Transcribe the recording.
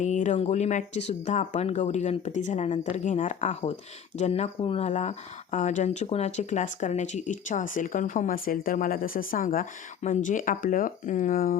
आणि रंगोली मॅटची सुद्धा आपण गौरी गणपती झाल्यानंतर घेणार आहोत. ज्यांना कुणाला ज्यांची कुणाचे क्लास करण्याची इच्छा असेल, कन्फर्म असेल, तर मला तसं सांगा, म्हणजे आपलं.